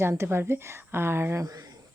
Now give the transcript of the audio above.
জানতে পারবে। আর।